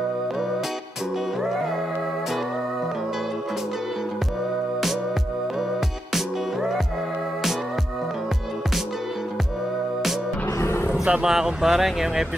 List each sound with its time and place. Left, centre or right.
6.1 s music: centre
10.6 s a sound: left
10.9 s vehicle: right
11.2 s speech: centre